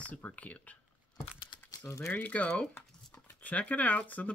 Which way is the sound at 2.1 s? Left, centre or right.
Left.